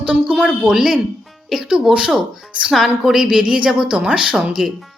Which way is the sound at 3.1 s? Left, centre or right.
Right.